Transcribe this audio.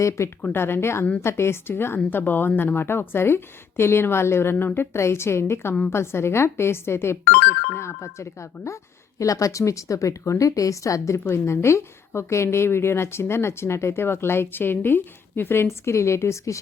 పెట్టుకుంటారండి. అంత టేస్ట్గా అంత బాగుందనమాట. ఒకసారి తెలియని వాళ్ళు ఎవరన్నా ఉంటే ట్రై చేయండి కంపల్సరీగా. టేస్ట్ అయితే ఎప్పుడు పెట్టుకునే ఆ పచ్చడి కాకుండా ఇలా పచ్చిమిర్చితో పెట్టుకోండి, టేస్ట్ అద్దరిపోయిందండి. ఓకే అండి, వీడియో నచ్చిందా? నచ్చినట్టయితే ఒక లైక్ చేయండి, మీ ఫ్రెండ్స్కి రిలేటివ్స్కి.